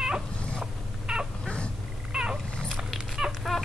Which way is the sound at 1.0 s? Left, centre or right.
Centre.